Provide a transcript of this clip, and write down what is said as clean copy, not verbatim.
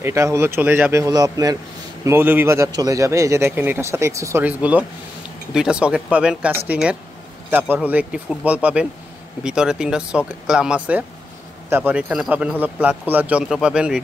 এটা হলো চলে যাবে হলো আপনার মৌলভীবাজার চলে যাবে। এই যে দেখেন এটার সাথে অ্যাক্সেসরিজগুলো, দুইটা সকেট পাবেন কাস্টিংয়ের, তারপর হলো একটি ফুটবল পাবেন, ভিতরে তিনটা সকেট ক্লাম আছে, তারপর এখানে পাবেন হলো প্লাগ খোলার যন্ত্র পাবেন।